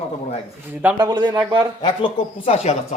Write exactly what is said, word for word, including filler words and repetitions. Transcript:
মতো বড় হয়ে গেছে। জি, দামটা বলে দিন একবার। এক লক্ষ পঁচাশি হাজার।